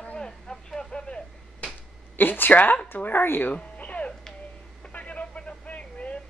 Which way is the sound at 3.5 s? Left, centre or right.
Left.